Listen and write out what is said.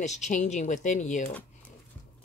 Is changing within you.